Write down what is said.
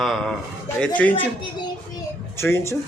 ఏ చూయించు చూయించు.